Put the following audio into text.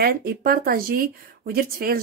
يبارطاجي ويدير تفعيل.